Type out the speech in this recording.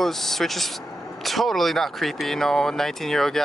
Which is totally not creepy, you know, 19-year-old guy.